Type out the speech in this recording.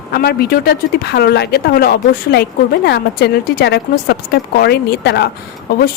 আমার ভিডিওটা যদি ভালো লাগে তাহলে অবশ্যই লাইক করবেন, আর আমার চ্যানেলটি যারা এখনও সাবস্ক্রাইব করেনি তারা অবশ্যই।